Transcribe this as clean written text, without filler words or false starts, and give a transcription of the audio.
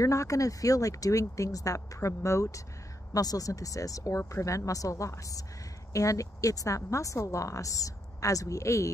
You're not going to feel like doing things that promote muscle synthesis or prevent muscle loss. And it's that muscle loss as we age.